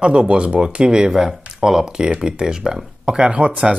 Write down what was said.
A dobozból kivéve alapkiépítésben. Akár 600